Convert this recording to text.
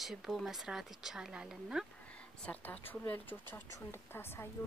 ችቦ መስራት ይቻላል እና ሰርታችሁ ለልጆቻችሁ እንድታሳዩ።